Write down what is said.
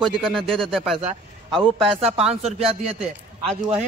कोई दिक्कत नहीं, दे देते पैसा। और वो पैसा 500 रुपया दिए थे, आज वही।